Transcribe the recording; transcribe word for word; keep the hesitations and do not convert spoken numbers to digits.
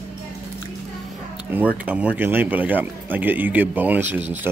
I'm work. I'm working late, but I got. I get you get bonuses and stuff.